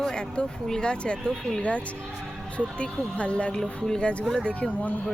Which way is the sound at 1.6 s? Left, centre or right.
Centre.